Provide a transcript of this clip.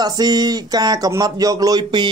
តាក់ស៊ីការកំណត់យកលុយពី